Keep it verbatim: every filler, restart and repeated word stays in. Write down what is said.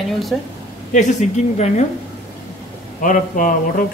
Granule, sir? Yes, it's a sinking granule or a uh, water.